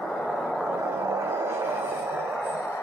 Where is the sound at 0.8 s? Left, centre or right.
Right.